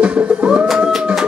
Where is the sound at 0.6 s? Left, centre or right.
Centre.